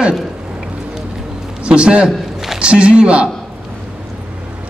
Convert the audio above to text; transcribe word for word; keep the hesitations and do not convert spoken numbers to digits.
そして知事には。